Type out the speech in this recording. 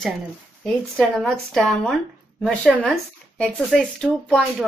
Channel 8th Standard Maths Term 1 Measurements Exercise 2.1.